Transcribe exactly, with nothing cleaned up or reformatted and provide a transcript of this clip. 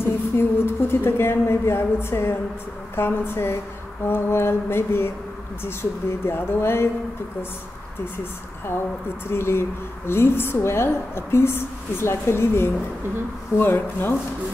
If you would put it again, maybe I would say and come and say, oh, well, maybe this should be the other way, because this is how it really lives well. A piece is like a living mm-hmm. work, no?